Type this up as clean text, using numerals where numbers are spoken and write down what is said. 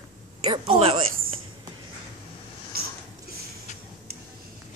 Here, pull that way.